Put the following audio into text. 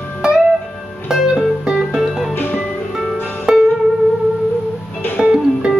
(no speech)